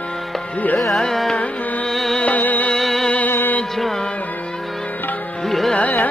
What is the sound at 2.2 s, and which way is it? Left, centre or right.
Music, left.